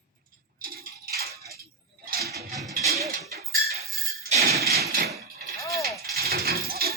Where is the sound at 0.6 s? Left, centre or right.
Right.